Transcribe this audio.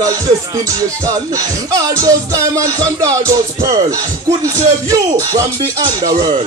Destination. All those diamonds and all those pearls couldn't save you from the underworld.